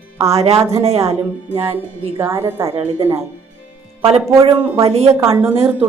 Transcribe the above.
ആരാധനയാലും ഞാൻ വികാരതരളിതനായി. പലപ്പോഴും വലിയ കണ്ണുനീർ.